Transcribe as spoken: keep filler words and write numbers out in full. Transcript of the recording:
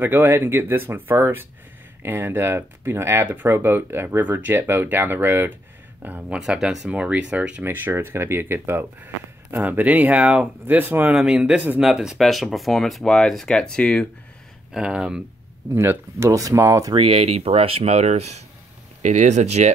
I go ahead and get this one first, and uh, you know, add the ProBoat uh, River Jet Boat down the road um, once I've done some more research to make sure it's gonna be a good boat. Uh, but anyhow, this one, I mean, this is nothing special performance-wise. It's got two, um, you know, little small three eighty brush motors. It is a jet.